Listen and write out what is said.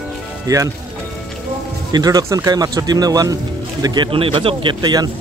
Ian introduction ka·e matchotimna uan the gate-ona i·bajok, gate-de ian.